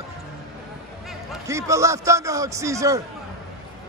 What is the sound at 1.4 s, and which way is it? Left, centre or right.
Speech, centre.